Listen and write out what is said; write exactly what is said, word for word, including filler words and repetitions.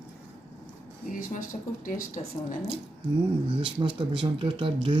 ইলিশ মাছটা খুব টেস্ট আছে মনে হয় না? হুম, ইলিশ মাছটা ভীষণ টেস্ট আর।